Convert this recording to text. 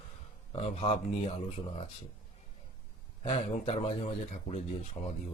ভাব নিয়ে আলোচনা আছে। হ্যাঁ, এবং তার মাঝে মাঝে ঠাকুরের যে সমাধি।